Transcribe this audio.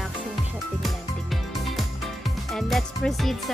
Relaxing siya tingnan, tingnan niyo po. And let's proceed sa